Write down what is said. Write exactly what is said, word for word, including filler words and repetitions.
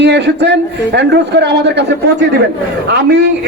নিয়ে এসেছেন, এন্ডোর্স করে আমাদের কাছে পৌঁছে দিবেন। আমি।